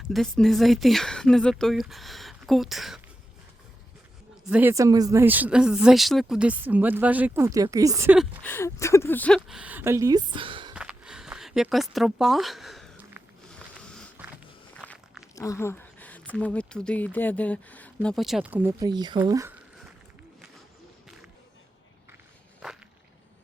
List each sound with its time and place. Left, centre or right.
0.1 s speech: centre
4.4 s speech: centre
8.4 s speech: centre
10.8 s a sound: centre
15.4 s a sound: centre
16.3 s speech: centre